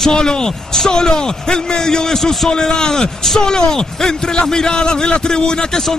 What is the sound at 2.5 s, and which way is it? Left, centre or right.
Speech, left.